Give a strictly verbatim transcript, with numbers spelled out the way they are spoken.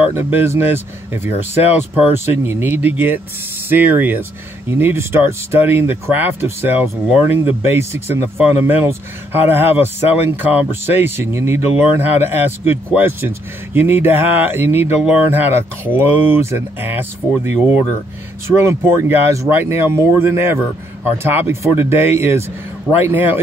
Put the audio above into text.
A business, if you're a salesperson, you need to get serious. You need to start studying the craft of sales, learning the basics and the fundamentals, how to have a selling conversation. You need to learn how to ask good questions. You need to ha- you need to learn how to close and ask for the order. It's real important, guys, right now more than ever. Our topic for today is right now.